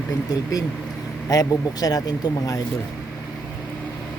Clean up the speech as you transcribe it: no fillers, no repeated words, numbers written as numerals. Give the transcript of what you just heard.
Pentel pen. Kaya bubuksan natin ito, mga idol.